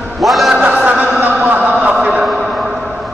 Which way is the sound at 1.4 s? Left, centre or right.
Right.